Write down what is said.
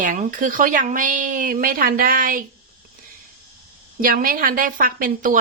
ง คือเขายังไม่ทันได้ฟักเป็นตัว